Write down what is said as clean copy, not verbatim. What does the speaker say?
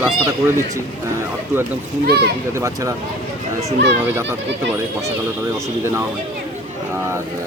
রাস্তাটা করে দিচ্ছি আপ টু একদম স্কুল গেট অবধি, যাতে বাচ্চারা সুন্দরভাবে যাতায়াত করতে পারে, বর্ষাকালে তাদের অসুবিধে না হয়। আর